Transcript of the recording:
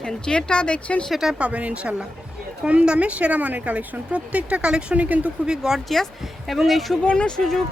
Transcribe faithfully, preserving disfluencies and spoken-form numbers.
যেটা দেখছেন সেটাই পাবেন ইনশাল্লাহ। কম দামে সেরা মানের কালেকশন। প্রত্যেকটা কালেকশনই কিন্তু খুবই গর্জিয়াস এবং এই সুবর্ণ সুযোগ।